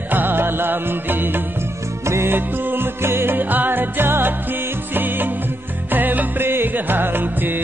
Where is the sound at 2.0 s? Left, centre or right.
Right.